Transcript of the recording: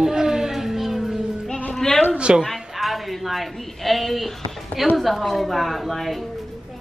There was a nice outing. Like, we ate. It was a whole vibe. Like,